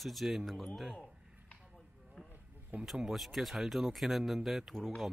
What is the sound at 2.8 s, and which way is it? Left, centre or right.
Speech, centre.